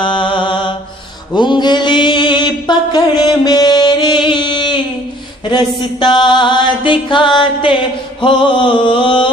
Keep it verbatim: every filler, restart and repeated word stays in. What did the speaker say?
उंगली पकड़ मेरी रास्ता दिखाते हो।